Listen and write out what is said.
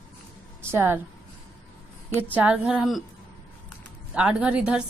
4। ये 4 घर हम 8 घर इधर।